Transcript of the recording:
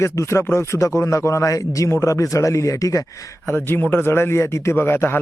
दुसरा प्रयोगसुद्धा करून दाखवणार आहे. जी मोटर आपली जळालेली आहे, ठीक आहे. आता जी मोटर जळाली आहे तिथे बघा, आता हा.